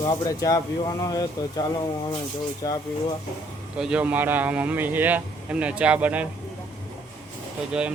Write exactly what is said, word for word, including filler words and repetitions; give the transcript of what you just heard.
તો આપણે ચા પીવાનો છે, તો ચાલો હું હવે જઉં ચા પીવા. તો જો મારા મમ્મી છે, એમને ચા બનાવી. તો જો એમ.